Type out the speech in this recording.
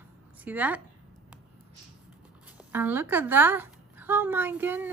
See that? And look at that. Oh my goodness.